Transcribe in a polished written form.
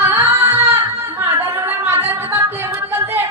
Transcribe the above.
माझा नवरा माझ्यावर कसा प्रेमच करते.